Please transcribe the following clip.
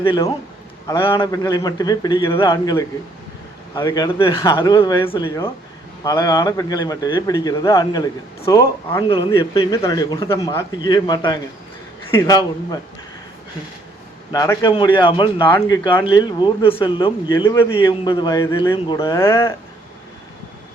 வயதிலும் அழகான பெண்களை மட்டுமே பிடிக்கிறது ஆண்களுக்கு. அதுக்கடுத்து 60 வயசுலேயும் அழகான பெண்களை மட்டுமே பிடிக்கிறது ஆண்களுக்கு. ஸோ ஆண்கள் வந்து எப்பயுமே தன்னுடைய குணத்தை மாற்றிக்கவே மாட்டாங்க. இதான் உண்மை. நடக்க முடியாமல் 4 காலில் ஊர்ந்து செல்லும் 70-80 வயதிலும் கூட.